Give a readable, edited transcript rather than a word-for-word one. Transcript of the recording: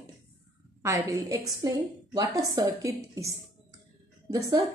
I will explain what a circuit is. The circuit